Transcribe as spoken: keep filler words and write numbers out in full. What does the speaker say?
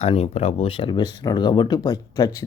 అని ప్రభు సెలవిస్తున్నాడు. కాబట్టి ఖచ్చితంగా.